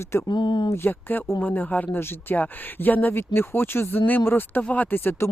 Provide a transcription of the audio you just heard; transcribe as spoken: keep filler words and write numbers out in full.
М, яке у мене гарне життя. Я навіть не хочу з ним розставатися, тому.